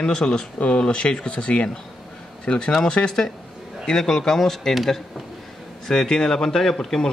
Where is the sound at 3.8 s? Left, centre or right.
Centre.